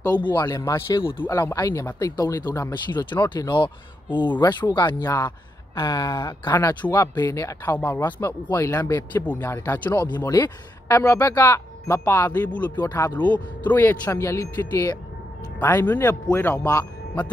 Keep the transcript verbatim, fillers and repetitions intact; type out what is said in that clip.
သုံးဖို့ကလည်းမာရှဲကိုသူအဲ့လောက်အဲ့နေရာမှာတိတ်သုံးလေးသုံးတာမရှိတော့ကျွန်တော်ထင်တော့ဟို Rashford ကညာအာဂါနာချိုကဘယ်နဲ့အထောင်မှာ Rasmus Højlund ပဲဖြစ်ပုံများတယ်။ဒါကျွန်တော်အမြင်ပေါ့လေ။ Amrabat ကမပါသေးဘူးလို့ပြောထားသလိုသူတို့ရဲ့ Champion League ဖြစ်တဲ့ဘိုင်မြူးနစ်ပွဲတောင်မှမ